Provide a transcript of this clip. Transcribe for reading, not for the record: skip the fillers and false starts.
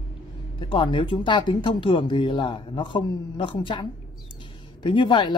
Thế còn nếu chúng ta tính thông thường thì là nó không chẵn. Thế như vậy.